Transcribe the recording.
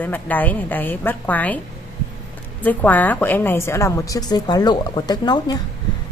Mặt đáy này, đáy bát quái. Dây khóa của em này sẽ là một chiếc dây khóa lụa của Technos nhé.